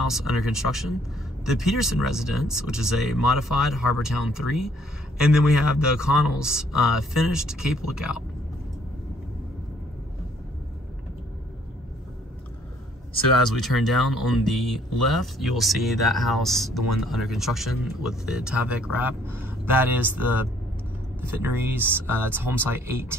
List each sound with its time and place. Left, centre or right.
0.0 s speech: centre
13.5 s speech: centre